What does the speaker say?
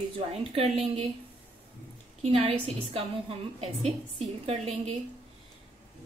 Joint कर लेंगे। किनारे से इसका मुंह हम ऐसे सील कर लेंगे।